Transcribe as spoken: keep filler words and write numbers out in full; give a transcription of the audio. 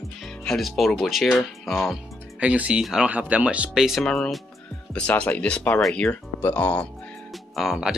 I have this foldable chair. Um, as you can see, I don't have that much space in my room besides like this spot right here. But um, um, I just